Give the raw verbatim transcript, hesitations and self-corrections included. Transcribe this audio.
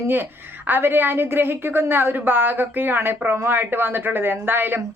അവരെ അനുഗ്രഹിക്കുന്ന ഒരു ഭാഗമൊക്കെയാണ് പ്രൊമോ ആയിട്ട് വന്നിട്ടുള്ളത്. എന്തായാലും.